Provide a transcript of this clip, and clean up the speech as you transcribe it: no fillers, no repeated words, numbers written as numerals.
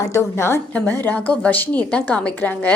பார்த்தோம்னா நம்ம ராகவ் வர்ஷினியை தான் காமிக்கிறாங்க.